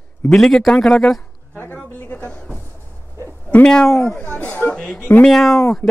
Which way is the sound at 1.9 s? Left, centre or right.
Left.